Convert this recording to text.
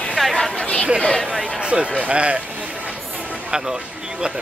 機会があったら続ければいいかな。そうですね。はい。思ってます。よかったら。